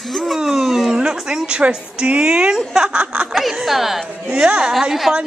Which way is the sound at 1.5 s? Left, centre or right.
Right.